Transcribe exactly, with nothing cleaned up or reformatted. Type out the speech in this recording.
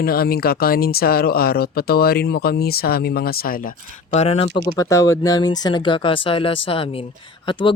Ng aming kakanin sa araw-araw at patawarin mo kami sa aming mga sala, para ng pagpapatawad namin sa nagkakasala sa amin, at huwag